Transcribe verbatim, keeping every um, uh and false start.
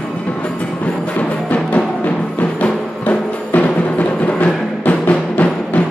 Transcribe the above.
(no speech)